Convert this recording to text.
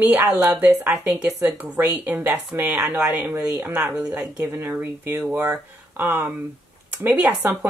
Me, I love this. I think it's a great investment. I know I'm not really like giving a review or maybe at some point.